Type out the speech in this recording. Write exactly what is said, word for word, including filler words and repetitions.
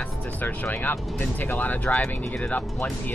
To start showing up. Didn't take a lot of driving to get it up one P.